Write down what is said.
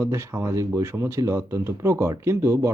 মধ্যে সামাজিক বৈষম্য ছিল অত্যন্ত প্রকট। কিন্তু।